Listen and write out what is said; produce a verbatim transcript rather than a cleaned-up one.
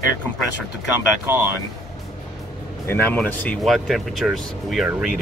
Air compressor to come back on, and I'm gonna see what temperatures we are reading.